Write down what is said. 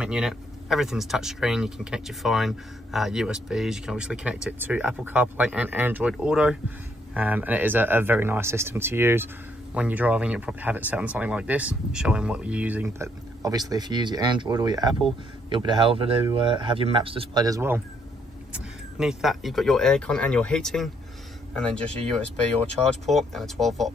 Unit. Everything's touchscreen. You can connect your phone, USBs. You can obviously connect it to Apple CarPlay and Android Auto. And it is a very nice system to use. When you're driving, you'll probably have it set on something like this, showing what you're using. But obviously, if you use your Android or your Apple, you'll be able to have your maps displayed as well. Beneath that, you've got your aircon and your heating, and then just your USB or charge port and a 12-volt.